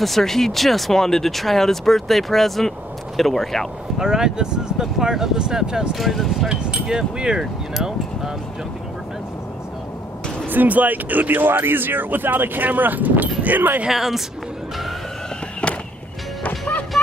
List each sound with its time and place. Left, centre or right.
0.0 s speech: centre
4.0 s speech: centre
5.9 s speech: centre
6.5 s speech: right
10.5 s speech: right
13.8 s speech: centre
15.6 s music: left
17.0 s a sound: centre